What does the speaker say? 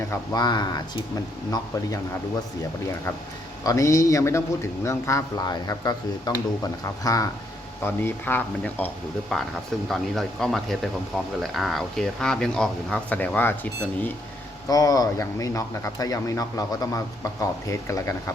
นะครับว่าชิปมันน็อกไปหรือยังนะครับหรือว่าเสียไปหรือยังนะครับ ตอนนี้ยังไม่ต้องพูดถึงเรื่องภาพลายนะครับ ก็คือต้องดูก่อนนะครับว่าตอนนี้ภาพมันยังออกอยู่หรือเปล่านะครับ ซึ่งตอนนี้เราก็มา test ไปพร้อมๆกันเลยโอเค ภาพยังออกอยู่นะครับ แสดงว่าชิปตัวนี้ก็ยังไม่น็อกนะครับ ถ้ายังไม่น็อกเราก็ต้องมาประกอบ test กันแล้วกันนะครับ